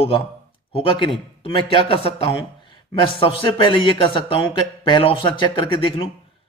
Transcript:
होगा कि नहीं? तो मैं क्या कर सकता हूं, मैं सबसे पहले ये कर सकता हूं कि पहला ऑप्शन चेक करके देख लूं।